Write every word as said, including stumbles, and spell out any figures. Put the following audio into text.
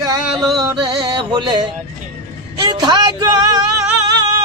গেল রে ভুলে। থাকো।